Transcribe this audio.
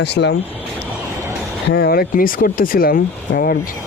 আসলাম। হ্যাঁ, অনেক মিস করতেছিলাম আমার।